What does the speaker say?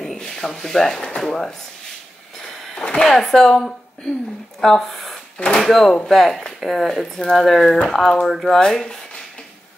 He comes back to us. Yeah, so off we go back. It's another hour drive.